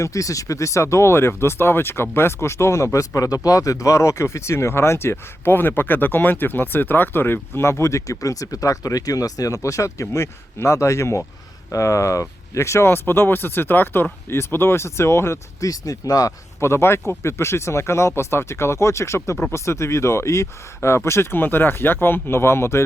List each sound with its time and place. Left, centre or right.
0.0 s speech: left
15.6 s speech: left
16.6 s speech: left